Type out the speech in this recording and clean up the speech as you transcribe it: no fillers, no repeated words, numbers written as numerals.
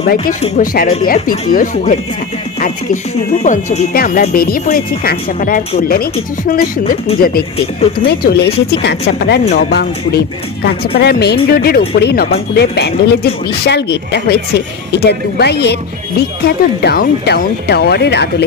সবাইকে শুভ শারদীয়ার প্রীতি ও শুভেচ্ছা। আজকে শুভ পঞ্চমীতে আমরা বেরিয়ে পড়েছি কাঁচরাপাড়ার কল্যাণে কিছু সুন্দর সুন্দর পুজো দেখতে। প্রথমে চলে এসেছি কাঁচরাপাড়ার নবাঙ্কুরে। কাঁচরাপাড়ার মেইন রোডের ওপরেই নবাঙ্কুরের প্যান্ডেলের যে বিশাল গেটটা হয়েছে, এটা দুবাইয়ের বিখ্যাত ডাউন টাউন টাওয়ারের আদলে।